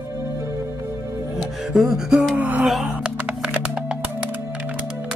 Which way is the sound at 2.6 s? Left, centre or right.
Centre.